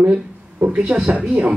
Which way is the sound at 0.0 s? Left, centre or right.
Right.